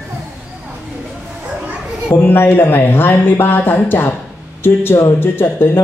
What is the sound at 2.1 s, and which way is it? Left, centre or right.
Speech, left.